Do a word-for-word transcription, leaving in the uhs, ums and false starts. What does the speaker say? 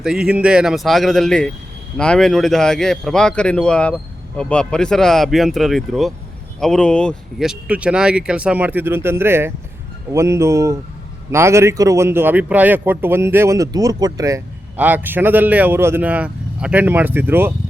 ಈ ಹಿಂದೆ ನಮ್ಮ ಸಾಗರದಲ್ಲಿ ನಾವೇ ನೋಡಿದ ಹಾಗೆ ಪ್ರಭಾಕರ್ ಎನ್ನುವ ಒಬ್ಬ ಪರಿಸರ ಅಭಿಯಂತರರಿದ್ದರು. ಅವರು ಎಷ್ಟು ಚೆನ್ನಾಗಿ ಕೆಲಸ ಮಾಡ್ತಿದ್ರು ಅಂತಂದರೆ, ಒಂದು ನಾಗರಿಕರು ಒಂದು ಅಭಿಪ್ರಾಯ ಕೊಟ್ಟು ಒಂದೇ ಒಂದು ದೂರು ಕೊಟ್ಟರೆ ಆ ಕ್ಷಣದಲ್ಲೇ ಅವರು ಅದನ್ನು ಅಟೆಂಡ್ ಮಾಡಿಸ್ತಿದ್ರು.